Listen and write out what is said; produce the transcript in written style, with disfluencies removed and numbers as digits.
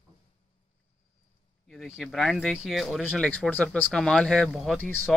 ये देखिए ब्रांड देखिए, original export surplus का माल है, बहुत ही सॉफ्ट।